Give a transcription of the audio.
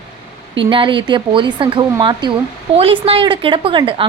പിന്നാലെ എത്തിയ പോലീസ് സംഘവും മാത്യുവും പോലീസ് നായയുടെ കിടപ്പ് കണ്ട്.